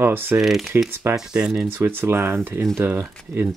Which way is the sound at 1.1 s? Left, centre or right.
Centre.